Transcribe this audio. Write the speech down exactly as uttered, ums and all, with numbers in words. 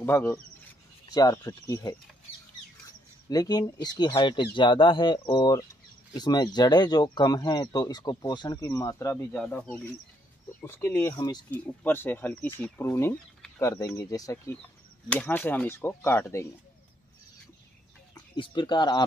लगभग चार फीट की है, लेकिन इसकी हाइट ज़्यादा है और इसमें जड़ें जो कम हैं तो इसको पोषण की मात्रा भी ज़्यादा होगी। तो उसके लिए हम इसकी ऊपर से हल्की सी प्रूनिंग कर देंगे, जैसा कि यहाँ से हम इसको काट देंगे। इस प्रकार आप।